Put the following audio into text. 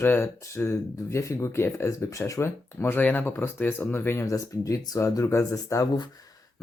Czy dwie figurki FS by przeszły? Może jedna po prostu jest odnowieniem ze Spinjitzu, a druga z zestawów.